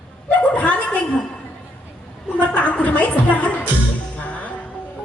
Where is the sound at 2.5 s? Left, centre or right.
Left.